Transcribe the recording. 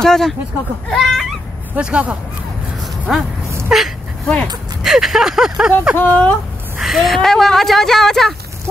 瞧瞧。 Where's Coco? Where's Coco? Huh? Where? Coco? 哎，我瞧瞧瞧。